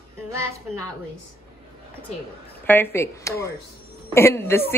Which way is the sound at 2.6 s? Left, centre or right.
Centre.